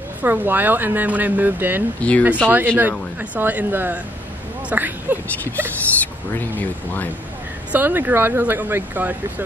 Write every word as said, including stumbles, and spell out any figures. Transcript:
For a while, and then when I moved in, I saw You, she, she it in the. I saw it in the. Sorry. It just keeps squirting me with lime. I saw it in the garage. I was like, oh my gosh, you're so.